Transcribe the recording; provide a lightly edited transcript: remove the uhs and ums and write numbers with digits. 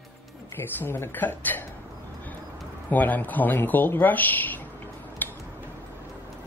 Okay, so I'm going to cut what I'm calling Gold Rush.